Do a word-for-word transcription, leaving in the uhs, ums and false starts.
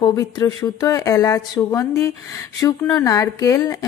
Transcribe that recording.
পবিত্র সুতো, এলাচ, সুগন্ধি, শুকনো নারকেল।